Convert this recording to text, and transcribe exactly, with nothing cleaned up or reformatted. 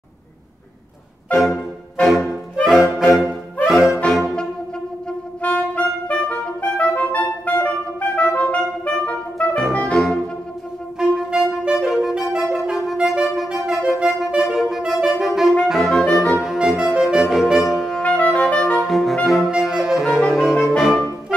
(no speech)